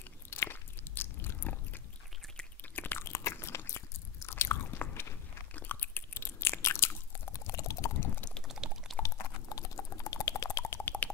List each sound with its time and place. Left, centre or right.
0.3 s biting: left
2.7 s biting: left
9.0 s a sound: left